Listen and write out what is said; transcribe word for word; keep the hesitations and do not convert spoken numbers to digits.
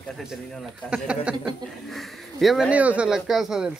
Casi termino en la casa. Bienvenidos a la casa del